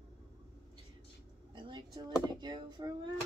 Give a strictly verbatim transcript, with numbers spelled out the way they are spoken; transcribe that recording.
I like to let it go for a while.